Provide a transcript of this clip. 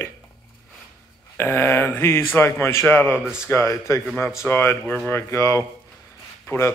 And he's like my shadow, this guy. I take him outside wherever I go, put out